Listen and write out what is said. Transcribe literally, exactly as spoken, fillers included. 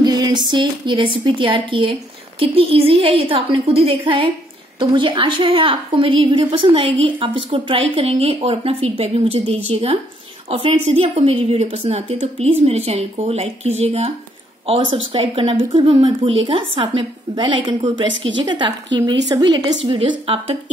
Ingredients से ये recipe तैयार की है। कितनी इजी है ये तो आपने खुद ही देखा है। तो मुझे आशा है आपको मेरी ये वीडियो पसंद आएगी, आप इसको ट्राई करेंगे और अपना फीडबैक भी मुझे दीजिएगा। और फ्रेंड्स, यदि आपको मेरी वीडियो पसंद आती है तो प्लीज मेरे चैनल को लाइक कीजिएगा और सब्सक्राइब करना बिल्कुल भी मत भूलिएगा। साथ में बेल आइकन को भी प्रेस कीजिएगा ताकि मेरी सभी लेटेस्ट वीडियोस आप तक।